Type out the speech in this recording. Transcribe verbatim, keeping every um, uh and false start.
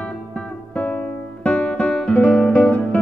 (no speech)